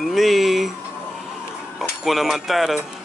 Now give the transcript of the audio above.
Me, Hakuna Matata.